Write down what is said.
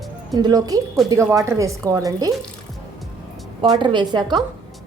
ఇందులోకి కొద్దిగా వాటర్ వేసుకోవాలండి. వాటర్ వేసాక